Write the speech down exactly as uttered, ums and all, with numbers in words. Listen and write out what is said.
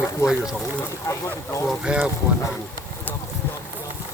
กลัวอยู่สองเรื่อง กลัวแพ้กลัวนาน